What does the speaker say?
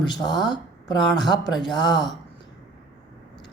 ప్రాణ ప్రజా.